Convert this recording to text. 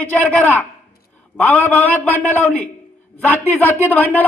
विचार करा, भावाभावात भांडणं लावली, जाती जातीत भांडणं.